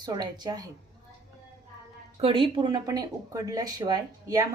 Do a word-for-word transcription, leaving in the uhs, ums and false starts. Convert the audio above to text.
सोडायचे आहे. कढी पूर्णपणे उकडल्याशिवाय या.